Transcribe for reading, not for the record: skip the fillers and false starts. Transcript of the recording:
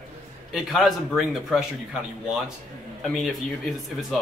It kind of doesn't bring the pressure you want. I mean, if it's a